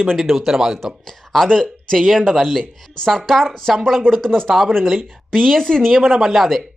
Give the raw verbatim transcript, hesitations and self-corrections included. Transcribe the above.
മാനേജ്മെന്റിന്റെ ഉത്തരവാദിത്തം. അത് ചെയ്യേണ്ടതല്ലേ? സർക്കാർ ശമ്പളം കൊടുക്കുന്ന സ്ഥാപനങ്ങളിൽ P S C നിയമനമല്ലാതെ.